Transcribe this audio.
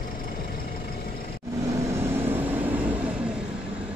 (no speech)